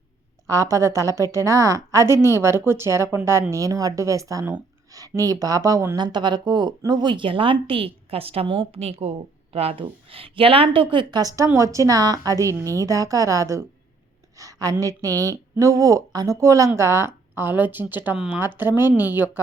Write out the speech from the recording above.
ఆపద తలపెట్టినా అది నీ వరకు చేరకుండా నేను అడ్డు వేస్తాను. నీ బాబా ఉన్నంత వరకు నువ్వు ఎలాంటి కష్టము నీకు రాదు. ఎలాంటి కష్టం వచ్చినా అది నీ దాకా రాదు. అన్నిటినీ నువ్వు అనుకూలంగా ఆలోచించటం మాత్రమే నీ యొక్క.